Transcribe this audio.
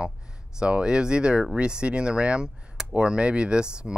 So it was either reseating the RAM or maybe this